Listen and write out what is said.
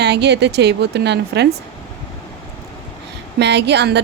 Maggi అయితే చేయబోతున్నాను friends. Maggi అందరు.